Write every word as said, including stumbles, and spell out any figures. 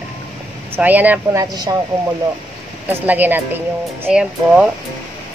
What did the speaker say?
So, ayan na po natin siyang kumulo. Tapos, lagay natin yung, ayan po.